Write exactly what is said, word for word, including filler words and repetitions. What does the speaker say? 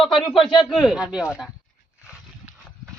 કરવી પડશે કે? હા, બે હતા.